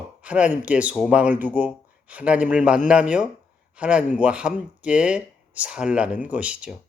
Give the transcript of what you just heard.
하나님께 소망을 두고 하나님을 만나며 하나님과 함께 살라는 것이죠.